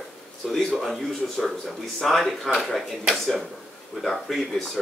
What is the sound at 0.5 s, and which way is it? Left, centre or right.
Speech, centre.